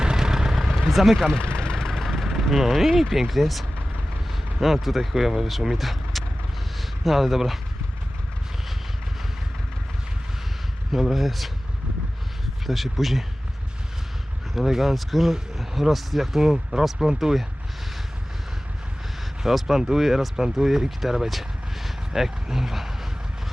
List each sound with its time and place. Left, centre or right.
0.0 s vehicle: right
0.7 s speech: centre
1.4 s vehicle: left
1.7 s vehicle: centre
2.0 s speech: centre
5.7 s vehicle: centre
6.7 s speech: centre
11.0 s speech: centre
12.6 s speech: centre
14.5 s speech: centre
16.4 s speech: centre
19.5 s speech: centre
21.2 s a sound: centre
22.1 s speech: centre